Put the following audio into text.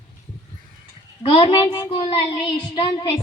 Government ಸ್ಕೂಲಲ್ಲಿ ಇಷ್ಟೊಂದು.